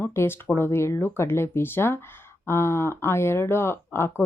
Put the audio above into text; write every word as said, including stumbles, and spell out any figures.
Taste ಕೊಡೋದು ಎಳ್ಳು, ಕಡಲೆ ಬೀಜ. ಆ ಎರಡು ಹಾಕೋ.